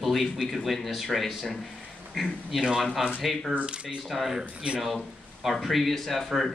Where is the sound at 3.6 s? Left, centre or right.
Right.